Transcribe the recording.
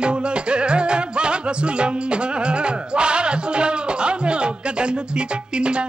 వారసులం. వారసులం. అవును, గదను తిప్పిన.